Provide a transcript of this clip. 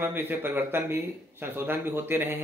में इसे परिवर्तन भी, संशोधन भी होते रहे हैं।